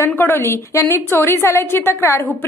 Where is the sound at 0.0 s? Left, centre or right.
Left.